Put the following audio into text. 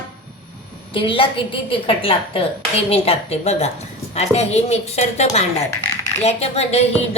तिळला किती तिखट लागतं ते मी टाकते बघा. आता हे मिक्सरचं भांडं, याच्यामध्ये ही.